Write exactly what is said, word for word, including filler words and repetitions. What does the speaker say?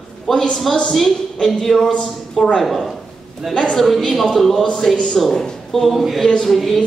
For his mercy endures forever. Let the redeemed of the Lord say so, whom he has redeemed.